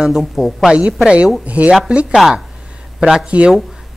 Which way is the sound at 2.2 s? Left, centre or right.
Centre.